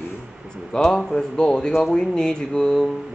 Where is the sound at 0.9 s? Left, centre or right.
Centre.